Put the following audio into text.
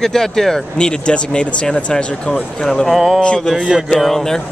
Look at that there. Need a designated sanitizer, kind of little cute little foot there on there.